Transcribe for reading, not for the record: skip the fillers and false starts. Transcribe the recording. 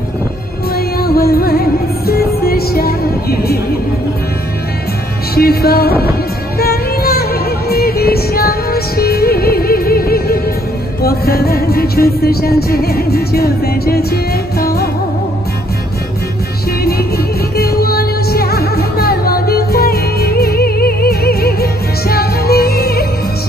我要问问丝丝小雨，是否带来你的消息？我和你初次相见就在这街头，是你给我留下难忘的回忆。想你。